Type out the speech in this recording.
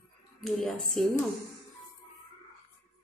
Ele é assim, ó.